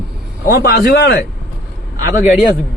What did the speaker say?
આમાં પાછી વાળે. આ તો ગેડિયા.